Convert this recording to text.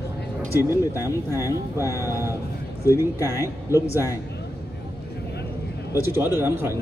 9 đến 18 tháng và giới tính cái, lông dài. Và chú chó được đám khỏi.